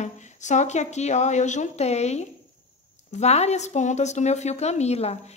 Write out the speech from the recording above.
Só que aqui, ó, eu juntei várias pontas do meu fio Camila.